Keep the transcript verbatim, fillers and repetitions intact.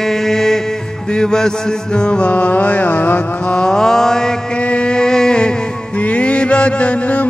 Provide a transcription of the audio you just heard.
दिवस गवाया खाए के, हीरा जन्म।